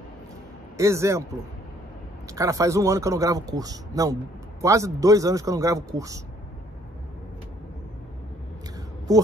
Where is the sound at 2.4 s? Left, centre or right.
Centre.